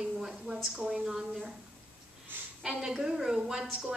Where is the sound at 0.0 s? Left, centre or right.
Centre.